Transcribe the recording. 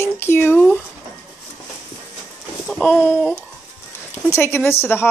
Thank you. Oh, I'm taking this to the